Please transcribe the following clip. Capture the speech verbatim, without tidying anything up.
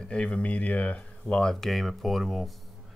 AVerMedia Live Gamer Portable.